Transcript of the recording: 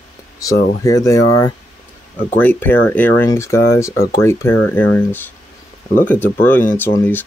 So here they are. A great pair of earrings, guys. A great pair of earrings. Look at the brilliance on these.